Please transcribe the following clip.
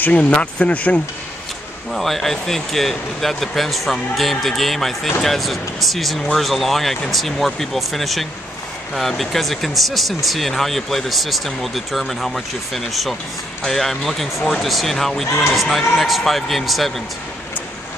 And not finishing? Well, I think that depends from game to game. I think as the season wears along, I can see more people finishing because the consistency in how you play the system will determine how much you finish. So I'm looking forward to seeing how we do in this next 5-game segment.